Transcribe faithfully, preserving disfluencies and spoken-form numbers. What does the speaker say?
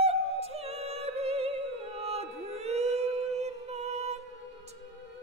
Agreement.